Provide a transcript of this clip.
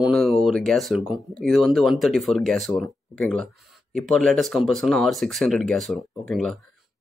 ஒவ்வொரு கேஸ் இருக்கும். இது வந்து 134 கேஸ் வரும், ஓகேங்களா. இப்போ லேட்டஸ்ட் கம்ப்ரஸர்னா R600 case வரும், ஓகேங்களா.